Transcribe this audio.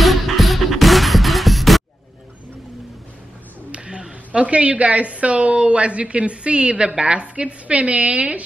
Okay, you guys, so as you can see, the basket's finished.